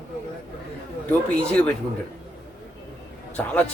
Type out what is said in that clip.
టోపీ ఈజీగా పెట్టుకుంటాడు. చాలా.